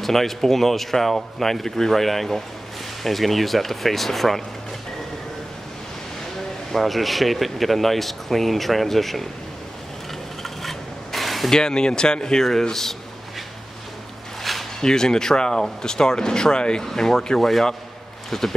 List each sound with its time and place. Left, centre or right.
0.0 s speech: centre
6.7 s speech: centre
10.4 s filing: centre
11.5 s speech: centre
14.4 s a sound: centre
14.8 s speech: centre